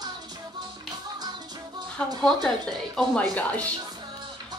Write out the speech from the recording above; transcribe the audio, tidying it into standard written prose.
How hot are they? Oh my gosh.